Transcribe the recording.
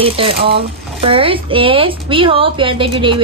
Later on. First is, we hope you ended your day.